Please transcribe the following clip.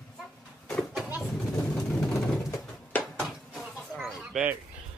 All right, back.